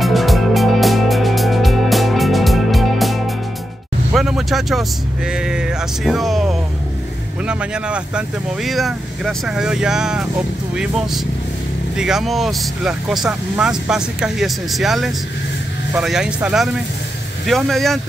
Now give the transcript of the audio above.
Bueno, muchachos, ha sido una mañana bastante movida. Gracias a Dios ya obtuvimos, digamos, las cosas más básicas y esenciales para ya instalarme. Dios mediante.